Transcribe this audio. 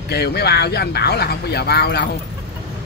Kiều mới bao chứ anh Bảo là không bao giờ bao đâu.